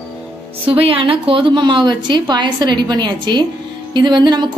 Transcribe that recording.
சுவையான கோதுமை மாவு வச்சு பாயசம் ரெடி பண்ணியாச்சு. இது வந்து நம்ம